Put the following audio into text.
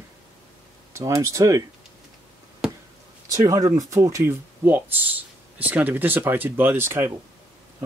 Times 2. 240 watts is going to be dissipated by this cable.